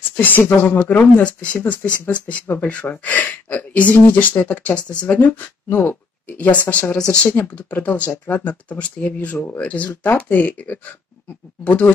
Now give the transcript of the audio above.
Спасибо вам огромное, спасибо, спасибо, спасибо большое. Извините, что я так часто звоню, но я, с вашего разрешения, буду продолжать, ладно, потому что я вижу результаты, буду.